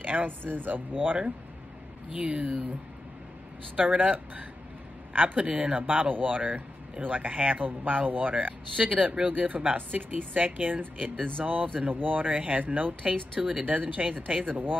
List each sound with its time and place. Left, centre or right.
0.0 s a sound: right
0.4 s speech: right
2.1 s speech: right
3.7 s speech: right
13.4 s speech: right